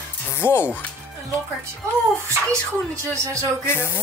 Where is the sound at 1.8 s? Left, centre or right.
Right.